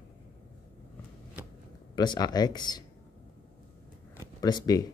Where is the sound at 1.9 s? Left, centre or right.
Centre.